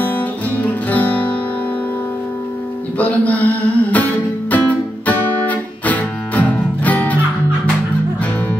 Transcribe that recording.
You butter my.